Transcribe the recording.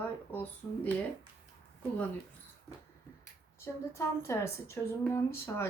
Olsun diye kullanıyoruz. Şimdi tam tersi çözümlenmiş hali.